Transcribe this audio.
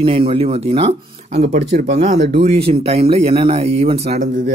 9 வரையும் பார்த்தீங்கன்னா அங்கே படிச்சிருப்பாங்க. அந்த டூரேஷன் டைமில் என்னென்ன ஈவெண்ட்ஸ் நடந்தது.